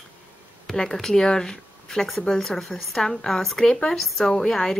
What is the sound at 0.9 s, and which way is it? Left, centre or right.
Speech, centre.